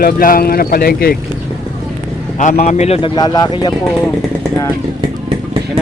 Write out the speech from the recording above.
Loob ng ano, palengke. Ah, mga milon, naglalaki yan po. Oh. Yan.